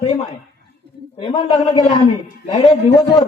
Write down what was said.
प्रेम आहे, प्रेमान लग्न केलं आम्ही, डायरेक्ट डिवोर्सवर.